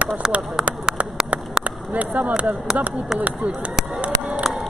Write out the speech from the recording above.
Пошла-то. Блядь, сама даже запуталась тетя.